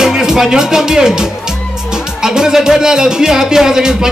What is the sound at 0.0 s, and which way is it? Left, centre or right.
Speech, centre.